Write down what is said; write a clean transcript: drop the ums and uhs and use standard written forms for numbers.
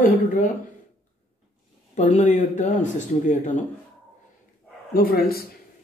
I have to draw pulmonary aorta and systemic aorta now. Now friends,